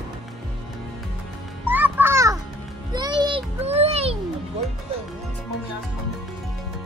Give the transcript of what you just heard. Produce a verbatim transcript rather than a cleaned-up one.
Papa, where are you going? I'm going to the ask mommy, ask mommy.